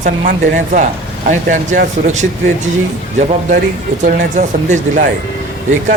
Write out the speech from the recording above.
सन्मान देण्याचा आणि त्यांच्या सुरक्षिततेची जबाबदारी उचलण्याचा संदेश दिला आहे. एका.